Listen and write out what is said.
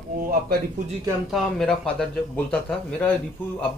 वो आपका refugee camp था। मेरा फादर जब बोलता था, मेरा